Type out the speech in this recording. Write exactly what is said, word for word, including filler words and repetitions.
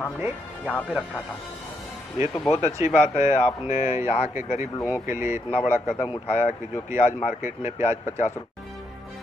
हमने यहाँ पे रखा था। ये तो बहुत अच्छी बात है, आपने यहाँ के गरीब लोगों के लिए इतना बड़ा कदम उठाया कि जो कि आज मार्केट में प्याज पचास रुपये।